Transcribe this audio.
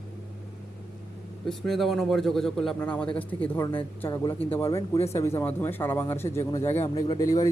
তো স্ক্রিনে দেওয়া নম্বরে যোগাযোগ করলে আপনারা আমাদের কাছ থেকে এই ধরনের চাকাগুলো কিনতে পারবেন। কুরিয়ার সার্ভিসের মাধ্যমে সারা বাংলাদেশের যে কোনো জায়গায় আমরা এগুলো ডেলিভারি।